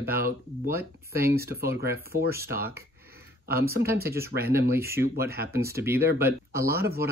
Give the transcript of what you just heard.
About what things to photograph for stock. Sometimes I just randomly shoot what happens to be there, but a lot of what